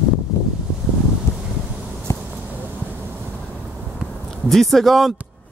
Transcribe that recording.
10 secondes.